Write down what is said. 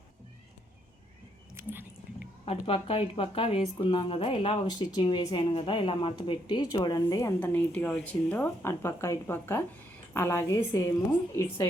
అటుపక్క ఇటుపక్క వేసుకున్నాం కదా, ఇలా ఒక స్టిచ్చింగ్ వేసాను కదా, ఇలా మడత పెట్టి చూడండి ఎంత నీట్గా వచ్చిందో అటుపక్క ఇటుపక్క. అలాగే సేమ్ ఇటు సైడ్.